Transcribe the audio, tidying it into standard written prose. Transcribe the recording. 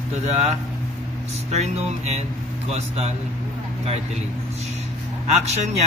To the sternum and costal cartilage. Action niya.